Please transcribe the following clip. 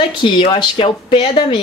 Aqui, eu acho que é o pé da